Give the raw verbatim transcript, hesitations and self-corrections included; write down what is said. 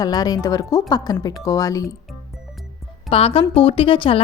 చల్లారేంత వరకు పక్కన పెట్టుకోవాలి. పాకం పూర్తిగా చల్ల.